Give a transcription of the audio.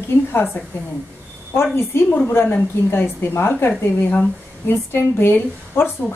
नमकीन खा सकते हैं। और इसी मुरमुरा नमकीन का इस्तेमाल करते हुए हम इंस्टेंट भेल और सूखा।